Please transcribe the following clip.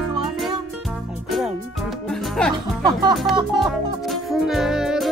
좋아하세요? 아이, 그럼. 풍악을.